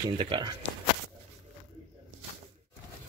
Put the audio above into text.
In the car.